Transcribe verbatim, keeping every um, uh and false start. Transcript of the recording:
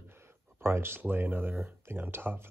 We'll probably just lay another thing on top.